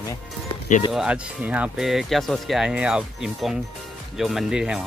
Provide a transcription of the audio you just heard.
में। ये तो आज यहाँ पे क्या सोच के आए हैं आप इम्पोंग जो मंदिर है वहाँ?